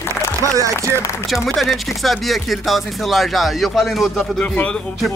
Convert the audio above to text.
Mano, tinha muita gente que sabia que ele tava sem celular já. E eu falei no desafio do Gui.